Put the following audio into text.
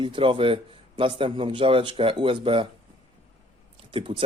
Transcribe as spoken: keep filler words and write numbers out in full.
Następną grzałeczkę U S B typu C.